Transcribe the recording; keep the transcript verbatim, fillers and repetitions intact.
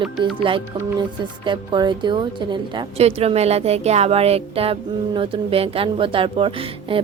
Please like, comment, subscribe করে দিও চ্যানেলটা। চৈত্র মেলা থেকে আবার একটা নতুন ব্যাগ আনবো, তারপর।